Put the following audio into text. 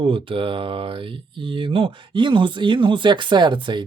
І, ну, Інгус як серце.